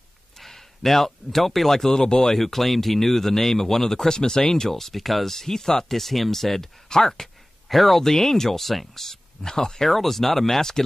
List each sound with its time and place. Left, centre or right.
0.4 s speech: centre
2.3 s speech: centre
5.9 s speech: centre
7.6 s speech: centre
8.0 s speech: centre
9.8 s speech: centre
10.6 s speech: centre